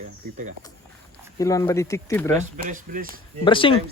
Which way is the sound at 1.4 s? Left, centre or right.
Centre.